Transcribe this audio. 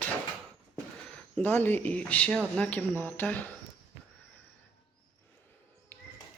Далі і ще одна кімната.